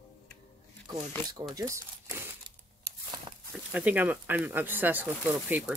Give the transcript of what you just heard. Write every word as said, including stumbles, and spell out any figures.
Gorgeous, gorgeous. I think I'm I'm obsessed with little paper.